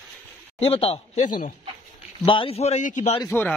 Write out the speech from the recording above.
ये बताओ, ये सुनो, बारिश हो रही है कि बारिश हो रहा?